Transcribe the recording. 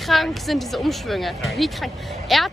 Krank sind diese Umschwünge? Wie krank?